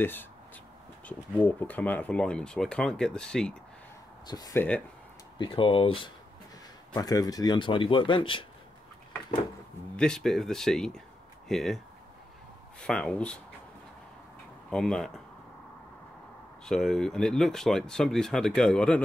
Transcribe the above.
This sort of warp will come out of alignment, so I can't get the seat to fit because, back over to the untidy workbench, this bit of the seat here fouls on that. So, and it looks like somebody's had a go. I don't know.